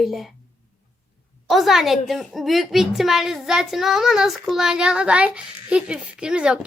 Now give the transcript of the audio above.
O zannettim. Büyük bir ihtimalle zaten o ama nasıl kullanacağına dair hiçbir fikrimiz yok.